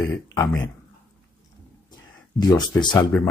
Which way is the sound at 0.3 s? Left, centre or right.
Centre.